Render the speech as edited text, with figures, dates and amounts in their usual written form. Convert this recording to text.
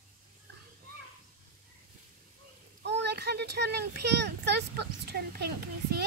Oh, they're kind of turning pink. Those spots turn pink. Can you see